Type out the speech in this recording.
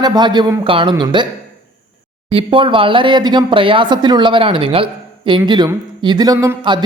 ഭാഗ്യവും കാണുന്നുണ്ട്. ഇപ്പോൾ വളരെയധികം പ്രയാസത്തിലുള്ളവരാണ് നിങ്ങൾ. എങ്കിലും ഇതിലൊന്നും.